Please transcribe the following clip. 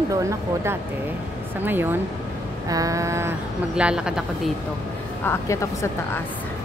Doon ako dati. Sa ngayon, maglalakad ako dito. Aakyat ako sa taas.